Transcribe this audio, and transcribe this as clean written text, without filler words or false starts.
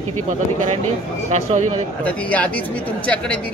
किती पदाधिकाऱ्यांनी राष्ट्रवादीमध्ये? आता ती यादीच मी तुमच्याकडे दिली.